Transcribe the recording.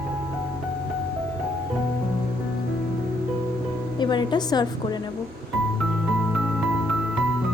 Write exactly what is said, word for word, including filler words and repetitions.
এবার এটা সার্ভ করে নেব।